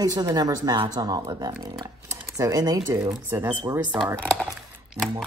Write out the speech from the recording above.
Make sure the numbers match on all of them anyway. So, and they do. So that's where we start. And we'll